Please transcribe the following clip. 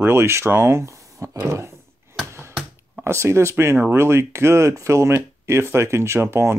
Really strong. I see this being a really good filament if they can jump on.